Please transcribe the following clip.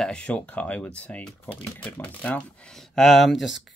A shortcut, I would say you probably could myself. Just